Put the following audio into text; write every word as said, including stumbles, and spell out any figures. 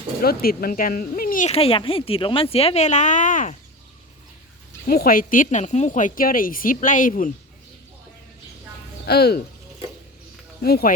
รถติดเหมือนกัน ไม่มีใครอยากให้ติดหรอกมันเสียเวลา หมู่ข่อยติดนั่นหมู่ข่อยเกี่ยวได้อีกสิบไร่พุ่น เออ หมู่ข่อย